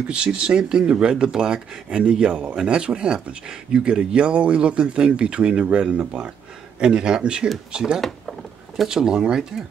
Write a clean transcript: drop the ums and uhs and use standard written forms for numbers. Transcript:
You can see the same thing, the red, the black, and the yellow. And that's what happens. You get a yellowy looking thing between the red and the black. And it happens here. See that? That's a lung right there.